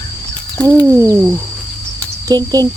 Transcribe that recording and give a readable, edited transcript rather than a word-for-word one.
โอ้ เก่งเก่ง